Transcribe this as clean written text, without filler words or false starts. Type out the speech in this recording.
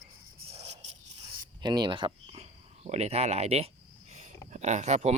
แค่นี้แหละครับ บ่ได้ท่าหลายเด้ ครับผม